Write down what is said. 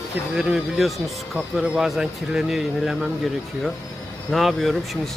Kedilerimi biliyorsunuz, su kapları bazen kirleniyor, yenilemem gerekiyor. Ne yapıyorum? Şimdi.